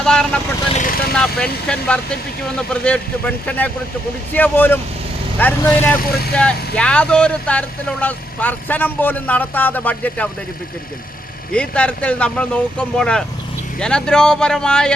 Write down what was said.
സാധാരണപ്പെട്ടതിന് കിട്ടുന്ന പെൻഷൻ വർദ്ധിപ്പിക്കുമെന്ന് പ്രതീക്ഷിച്ച് പെൻഷനെക്കുറിച്ച് കുടിശ്ശിക പോലും തരുന്നതിനെക്കുറിച്ച് യാതൊരു തരത്തിലുള്ള സ്പർശനം പോലും നടത്താതെ ബഡ്ജറ്റ് അവതരിപ്പിച്ചിരിക്കുന്നു. ഈ തരത്തിൽ നമ്മൾ നോക്കുമ്പോൾ ജനദ്രോഹപരമായ